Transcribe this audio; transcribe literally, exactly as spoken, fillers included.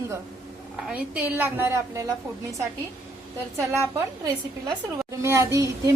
आणि तेल लागणार आहे आपल्याला फोडणीसाठी. तर चला, आपण रेसिपीला सुरुवात. मी आधी इथे.